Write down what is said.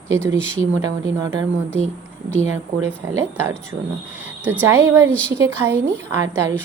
যেহেতু ঋষি মোটামুটি 9টার মধ্যেই ডিনার করে ফেলে তার জন্য। তো যাই এবার ঋষিকে খাইয়ে নিই, আর তারই।